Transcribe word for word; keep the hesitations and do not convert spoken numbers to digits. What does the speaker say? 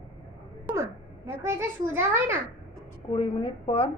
মা, দেখো এটা সোজা হয় না। কুড়ি মিনিট পর।